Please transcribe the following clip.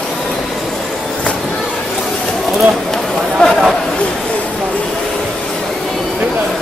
Oder?